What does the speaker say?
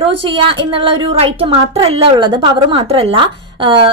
ചെയ്യുക എന്നുള്ള ഒരു റൈറ്റ് മാത്രമല്ല ഉള്ളത്, പവർ മാത്രമല്ല.